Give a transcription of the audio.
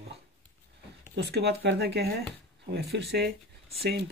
तो उसके बाद करना क्या है, हमें फिर से सेम।